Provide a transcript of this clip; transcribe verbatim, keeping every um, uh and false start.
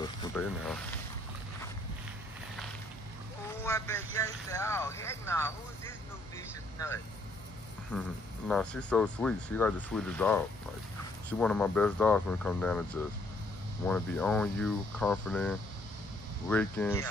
What they in the house. Oh, I bet Ye said, oh, heck no. Who is this new vicious nut? No, she's so sweet. She like the sweetest dog. Like, she one of my best dogs when it comes down to just want to be on you, confident, licking. Yeah.